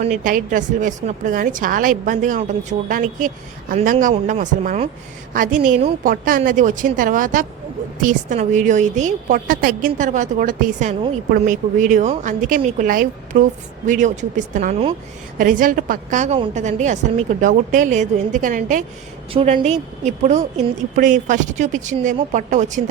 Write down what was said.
కొన్ని టైట్ డ్రెస్సులు వేసుకున్నప్పుడు కానీ చాలా ఇబ్బందిగా ఉంటుంది, చూడడానికి అందంగా ఉండం అసలు మనం. అది నేను పొట్ట అన్నది వచ్చిన తర్వాత తీస్తున్న వీడియో ఇది. పొట్ట తగ్గిన తర్వాత కూడా తీశాను ఇప్పుడు మీకు వీడియో, అందుకే మీకు live proof video చూపిస్తున్నాను. రిజల్ట్ పక్కాగా ఉంటుందండి, అసలు మీకు డౌటే లేదు. ఎందుకనంటే చూడండి, ఇప్పుడు ఫస్ట్ చూపించిందేమో పొట్ట వచ్చిన.